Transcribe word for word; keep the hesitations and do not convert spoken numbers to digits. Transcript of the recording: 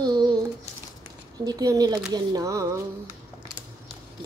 Hindi ko yan nilagyan ng